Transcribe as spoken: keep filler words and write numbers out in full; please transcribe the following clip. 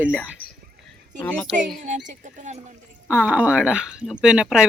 ഇല്ല. ആ മക്കൾ ചെക്കപ്പ് നടന്നുകൊണ്ടിരിക്കും. ആ, ആടാ, പിന്നെ പ്രൈവറ്റ്.